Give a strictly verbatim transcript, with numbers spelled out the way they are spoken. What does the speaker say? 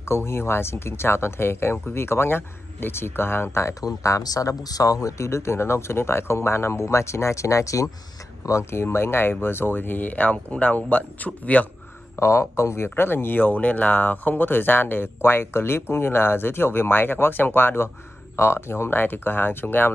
Công Huy Hòa xin kính chào toàn thể các em quý vị các bác nhé. Địa chỉ cửa hàng tại thôn tám, xã Đắk Búk So, huyện Tuy Đức, tỉnh Đắk Nông, số điện thoại không ba năm bốn ba chín hai chín hai chín. Vâng, thì mấy ngày vừa rồi thì em cũng đang bận chút việc. Đó, công việc rất là nhiều nên là không có thời gian để quay clip cũng như là giới thiệu về máy cho các bác xem qua được. Đó, thì hôm nay thì cửa hàng chúng em